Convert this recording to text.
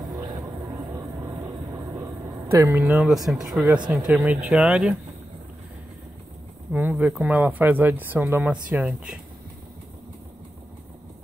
Terminando a centrifugação intermediária, vamos ver como ela faz a adição do amaciante.